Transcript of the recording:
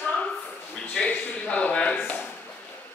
We change to the hello hands.